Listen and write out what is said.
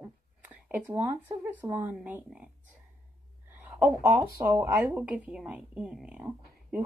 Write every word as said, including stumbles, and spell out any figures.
It's Lawn Service Lawn Maintenance. Oh, also, I will give you my email. You